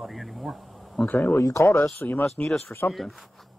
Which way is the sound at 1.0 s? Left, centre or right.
Left.